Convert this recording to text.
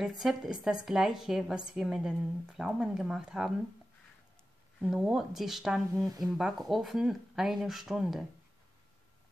Rezept ist das gleiche, was wir mit den Pflaumen gemacht haben, nur die standen im Backofen eine Stunde.